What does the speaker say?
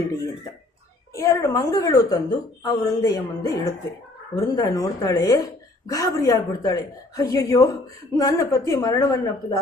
ಇಡಿ ಅಂತ. ಎರಡು ಮಂಗಗಳು ತಂದು ಆ ವೃಂದೆಯ ಮುಂದೆ ಇಡುತ್ತೆ. ವೃಂದ ನೋಡ್ತಾಳೆ, ಗಾಬರಿ ಆಗ್ಬಿಡ್ತಾಳೆ. ಅಯ್ಯಯ್ಯೋ, ನನ್ನ ಪತಿ ಮರಣವನ್ನಪ್ಪದ.